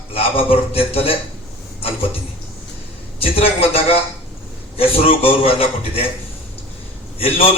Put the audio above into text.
ಲಾಭ ಬರುತ್ತೆ ಅಂತಲೇ ಅನ್ಕೋತೀನಿ. ಚಿತ್ರರಂಗ ಬಂದಾಗ ಹೆಸರು, ಗೌರವ ಎಲ್ಲ ಕೊಟ್ಟಿದೆ. ಎಲ್ಲೋದ್ರೂ.